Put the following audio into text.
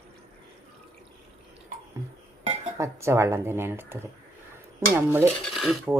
പച്ചവെള്ളം തന്നെയാണ് എടുത്തത്. ഇനി നമ്മൾ ഈ